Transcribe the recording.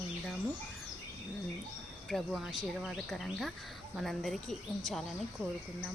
ఉందాము. ప్రభు ఆశీర్వాదకరంగా మనందరికీ ఉంచాలని కోరుకుందాం.